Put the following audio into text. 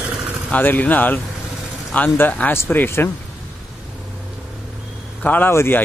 அதனால் அந்த ஆஸ்பிரேஷன் காலாவதியாகி.